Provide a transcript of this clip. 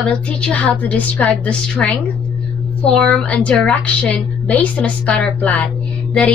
I will teach you how to describe the strength, form, and direction based on a scatterplot. That